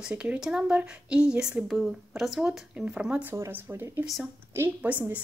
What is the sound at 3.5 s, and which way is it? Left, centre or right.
Speech, right.